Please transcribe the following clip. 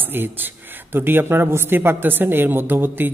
H। তো ডি আপনারা বুঝতেই পারতেছেন, এর মধ্যবর্তী।